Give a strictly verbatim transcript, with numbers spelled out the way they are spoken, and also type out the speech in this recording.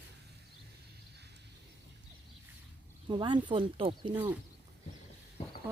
เมื่อวานฝนตกพี่น้อง